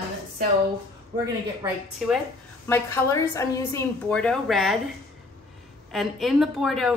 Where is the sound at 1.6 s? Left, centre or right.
Centre.